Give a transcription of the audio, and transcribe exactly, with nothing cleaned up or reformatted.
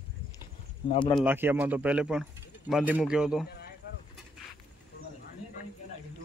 અને આપણા લાખિયામાં તો પહેલે પણ બાંધી મૂક્યો હતો.